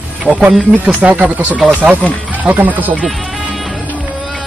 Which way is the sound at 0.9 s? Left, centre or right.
Right.